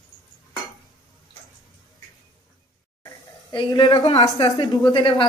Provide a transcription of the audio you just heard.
এইগুলো এরকম আস্তে আস্তে ডুবো তেলে।